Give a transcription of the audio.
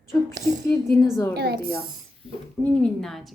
Çok küçük bir dinozordu diyor. Mini minnacık.